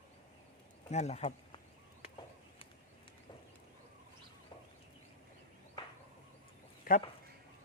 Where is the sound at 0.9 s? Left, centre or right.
Left.